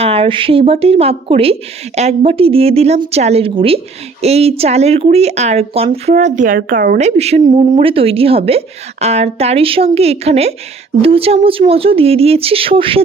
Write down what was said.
আর সেই বাটির মাপ করেই এক বাটি দিয়ে দিলাম চালের গুঁড়ি। এই চালের গুঁড়ি আর কর্নফ্লাওয়ার দেওয়ার কারণে ভীষণ মুড়মুড়ে তৈরি হবে। আর তারই সঙ্গে এখানে 2 চামচ মতো দিয়ে দিয়েছি সর্ষের।